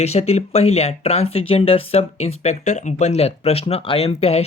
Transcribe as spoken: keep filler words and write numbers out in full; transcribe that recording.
देशातील पहिल्या transgender sub inspector बनल्यात. प्रश्न I am P आहे.